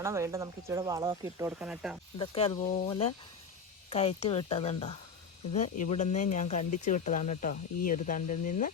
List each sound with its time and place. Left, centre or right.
0.0 s speech: centre
2.1 s speech: centre